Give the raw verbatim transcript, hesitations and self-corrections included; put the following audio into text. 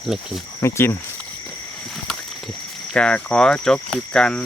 ไม่กิน ไม่กิน ก็ขอจบคลิปการ